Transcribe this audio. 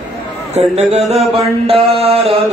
ಖಂಡಗದ ಭಂಡಾರ.